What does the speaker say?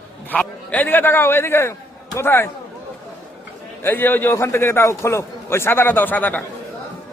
এইদিকে তাকাও, এইদিকে কোথায়? এই যে ওই যে ওখান থেকে দাও, খোলো, ওই সাদাটা দাও, সাদাটা।